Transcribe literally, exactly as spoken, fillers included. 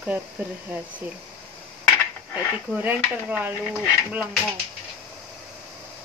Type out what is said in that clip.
Semoga berhasil. Kayak digoreng terlalu melengo.